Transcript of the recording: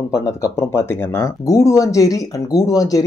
பண்ணதுக்கு அப்புறம் பாத்தீங்கன்னா கூடுவாஞ்சேரி அண்ட் கூடுவாஞ்சேரி.